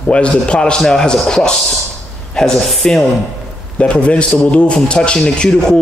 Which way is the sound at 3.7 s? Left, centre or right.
Left.